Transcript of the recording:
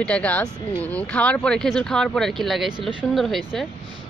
দুইটা গাছ খাওয়ার পরে, খেজুর খাওয়ার পরে আর কি লাগাইছিল, সুন্দর হয়েছে।